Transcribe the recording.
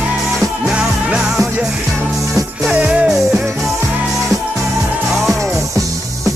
Now, now, yeah. Hey. Oh.